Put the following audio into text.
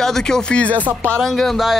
Que eu fiz essa parangandaia.